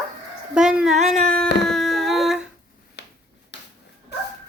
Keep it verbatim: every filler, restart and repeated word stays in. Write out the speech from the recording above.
Banana!